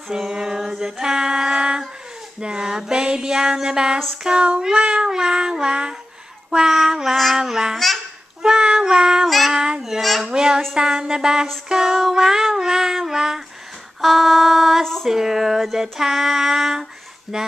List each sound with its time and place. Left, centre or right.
0.1 s female singing: centre
2.4 s a sound: right
5.0 s a sound: centre
6.5 s female singing: centre
8.4 s cat: centre
8.7 s female singing: centre
9.2 s child singing: centre
9.5 s child singing: centre
10.2 s female singing: centre
14.0 s a sound: centre
15.0 s female singing: centre